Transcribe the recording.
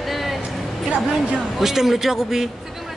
Kena belanja. Wis tem lucu aku pi.